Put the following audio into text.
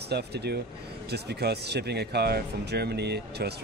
Stuff to do, just because shipping a car from Germany to Australia.